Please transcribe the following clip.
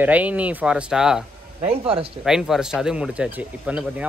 Raini ஃபாரஸ்டா? Rain forest. Rain forest அது முடிச்சாச்சு. இப்போ வந்து பார்த்தீங்கன்னா.